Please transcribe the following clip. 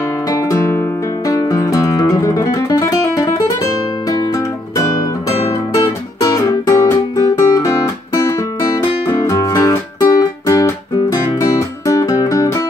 (no speech)